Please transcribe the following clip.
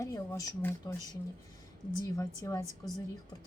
У вашому оточенні. Діва, Тілець, Козеріг, проти.